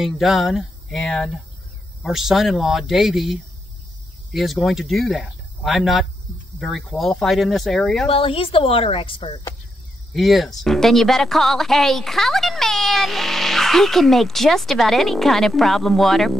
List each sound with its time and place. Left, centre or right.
0.0 s speech: centre
8.1 s speech: left
10.1 s speech: centre